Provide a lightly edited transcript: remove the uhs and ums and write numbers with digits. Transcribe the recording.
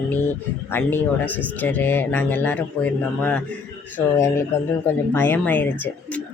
அண்ணியோட sister, நாங்கள் எல்லோரும் போயிருந்தோமா. So எங்களுக்கு வந்து கொஞ்சம் பயமாயிருச்சு.